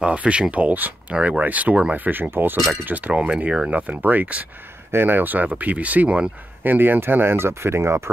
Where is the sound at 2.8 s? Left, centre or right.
Right.